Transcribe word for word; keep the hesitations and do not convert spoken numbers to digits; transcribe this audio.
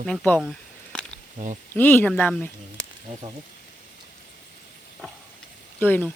แมงป่อง นี่ดำๆนี่ ไหนสอง จุยหนู